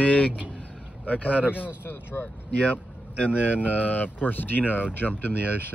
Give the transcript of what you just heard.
Big, I kind of to the truck. Yep. And then, of course, Dino jumped in the ocean.